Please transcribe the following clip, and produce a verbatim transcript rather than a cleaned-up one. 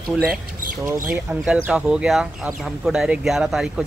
Full है। तो भाई अंकल का हो गया, अब हमको डायरेक्ट ग्यारह तारीख को।